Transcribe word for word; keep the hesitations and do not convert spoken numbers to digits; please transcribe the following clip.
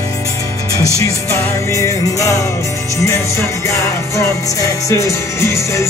Well, she's finally in love. She met some guy from Texas. He says.